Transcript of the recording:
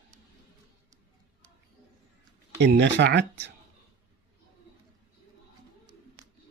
إن نفعت.